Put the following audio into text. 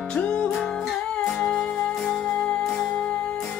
To.